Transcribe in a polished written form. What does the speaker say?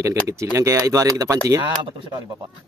Ikan-ikan kecil yang kayak itu hari yang kita pancing ya. Ah, betul sekali Bapak.